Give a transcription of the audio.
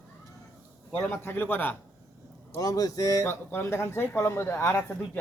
কলম আর থাকলে করা। কলম রয়েছে। কলম দেখান চাই, কলম আর আছে দুইটা।